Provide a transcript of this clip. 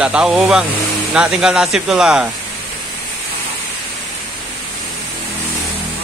Tak tahu bang, nak tinggal nasib tu lah.